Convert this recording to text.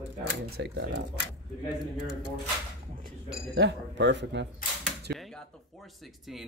You can take that out. If you guys didn't hear it before, Yeah, perfect, man. We got the 416.